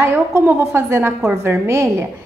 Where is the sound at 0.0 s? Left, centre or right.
Right.